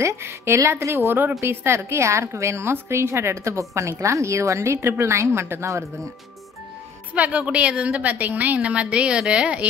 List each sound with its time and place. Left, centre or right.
0.0 s a woman's voice: right
7.2 s a woman's voice: right